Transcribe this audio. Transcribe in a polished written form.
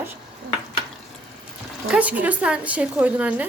Kaç kilo sen şey koydun anne?